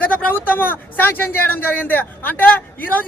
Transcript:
గత ప్రభుత్వము శాంక్షన్ చేయడం జరిగింది. అంటే ఈరోజు.